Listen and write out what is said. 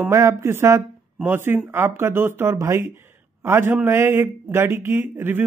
मैं आपके साथ मोहसिन, आपका दोस्त और भाई। आज हम नए एक गाड़ी की रिव्यू।